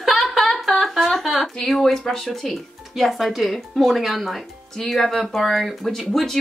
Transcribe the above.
Do you always brush your teeth? Yes, I do. Morning and night. Do you ever borrow, would you